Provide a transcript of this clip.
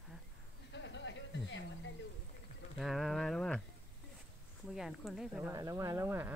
มา มา มา ลงมา บ่ย้านคนเลยพี่น้อง ลงมา ลงมา ลงมา